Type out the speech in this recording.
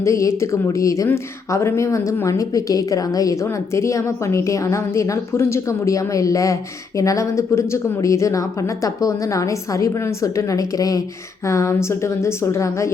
ஏற்றுக்க முடியுது. அவருமே வந்து மன்னிப்பு கேட்குறாங்க. ஏதோ நான் தெரியாமல் பண்ணிட்டேன், ஆனால் வந்து என்னால் புரிஞ்சுக்க முடியாமல் இல்லை, என்னால் வந்து புரிஞ்சுக்க முடியுது, நான் பண்ண தப்பை வந்து நானே சரி பண்ணணும்னு சொல்லிட்டு நினைக்கிறேன் அப்படின்னு சொல்லிட்டு வந்து சொல்கிறாங்க.